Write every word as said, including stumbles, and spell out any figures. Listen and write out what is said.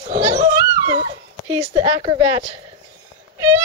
He's the acrobat.